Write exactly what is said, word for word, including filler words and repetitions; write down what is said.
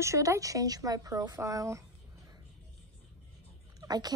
Should I change my profile? I can't.